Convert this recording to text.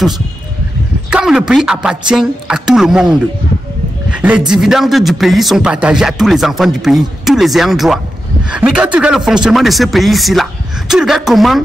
Tous. Quand le pays appartient à tout le monde, les dividendes du pays sont partagés à tous les enfants du pays, tous les ayants droit. Mais quand tu regardes le fonctionnement de ce pays-ci là, tu regardes comment.